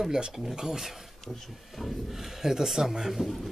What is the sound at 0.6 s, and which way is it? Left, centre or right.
Speech, centre.